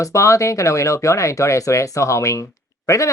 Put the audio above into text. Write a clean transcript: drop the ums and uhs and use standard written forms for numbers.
စပါးအသင်းဂန္ထဝင်လို့ပြောနိုင်တော့တယ်ဆိုတဲ့ဆွန်ဟောင်မင်ပရိသတ်။